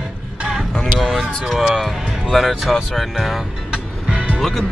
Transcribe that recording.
I'm going to Leonard's house right now. Look at